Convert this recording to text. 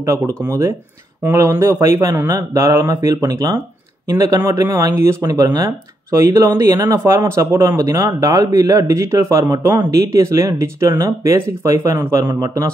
கொடுக்கும்போது உங்களை வந்து 5.1 தாராளமாக ஃபீல் பண்ணிக்கலாம். இந்த கன்வெர்ட்டருமே வாங்கி யூஸ் பண்ணி பாருங்கள். ஸோ இதில் வந்து என்னென்ன ஃபார்மேட் சப்போர்ட் ஆகும்னு பார்த்தீங்கன்னா டால்பியில் டிஜிட்டல் ஃபார்மேட்டும் டிடிஎஸ்லேயும் டிஜிட்டல்னு பேசிக் 5.1 ஃபார்மேட் மட்டும்தான்.